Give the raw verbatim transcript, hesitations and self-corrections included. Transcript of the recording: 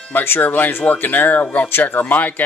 Make sure everything's working there. We're gonna check our mic.